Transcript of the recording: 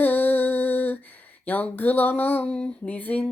Yankılanan bizim.